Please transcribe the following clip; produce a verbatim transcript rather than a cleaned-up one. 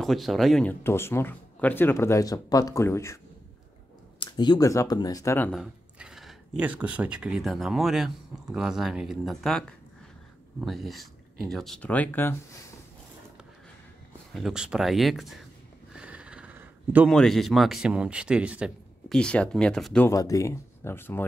Находится в районе Тосмур. Квартира продается под ключ. Юго-западная сторона. Есть кусочек вида на море. Глазами видно так. Но здесь идет стройка. Люкс-проект. До моря здесь максимум четыреста пятьдесят метров до воды, потому что море